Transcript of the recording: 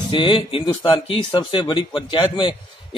से हिंदुस्तान की सबसे बड़ी पंचायत में।